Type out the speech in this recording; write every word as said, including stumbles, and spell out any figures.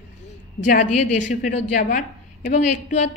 যা দিয়ে দেশে ফেরত যাবার এবং একটু আধটু।